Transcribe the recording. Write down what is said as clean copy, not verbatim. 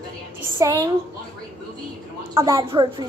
Saying a bad word.